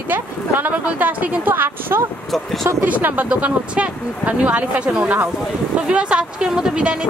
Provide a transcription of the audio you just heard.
9 নম্বর গলিতে আসলে কিন্তু 836 নাম্বার দোকান হচ্ছে নিউ আলিফ ফ্যাশন ওনা হাউস। তো ভিউয়ার্স, আজকের মতো বিদায় নিচ্ছি।